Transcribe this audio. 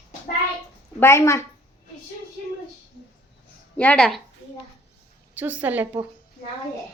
Bye. Bye మా. యాడా చూస్తాలే పో.